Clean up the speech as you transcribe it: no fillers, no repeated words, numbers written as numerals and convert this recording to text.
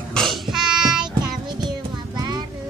Hai, kami di rumah baru.